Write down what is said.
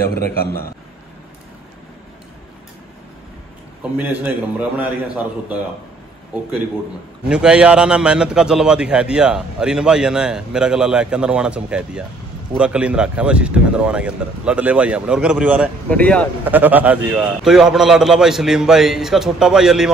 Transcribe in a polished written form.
फिर खाना। कॉम्बिनेशन एक नंबर का बना रही है सारा सौदा का, ओके रिपोर्ट में। न्यू कहा यारा ना मेहनत का जलवा दिखा दिया, और इन भाई ने मेरा गला लाके नरवाना चमका दिया, पूरा क्लीन रखा है भाई सिस्टम नरवाना के अंदर। लडले भाई अपने। और घर परिवार है? बढ़िया। वाह जी वाह। तो यो अपना लाडला भाई सलीम भाई, इसका छोटा भाई अलीम।